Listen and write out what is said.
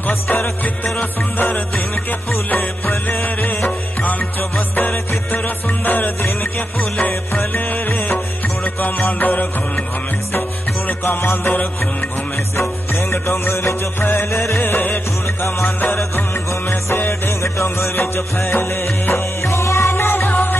बस्तर कितरो सुंदर दिन के फूले फले रे, आमचो बस्तर कितरो सुंदर दिन के फूले फले रे। तुड़का मांदर घूम घूमे से, तुड़का मांदर घूम घूमे से, डेंग डोंगरी चो फैले रे। तुड़का मांदर घूम घूमे से, डेंग डोंगरी चो फैले।